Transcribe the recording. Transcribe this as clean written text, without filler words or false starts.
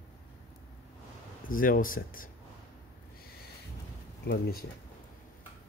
07 l'admission.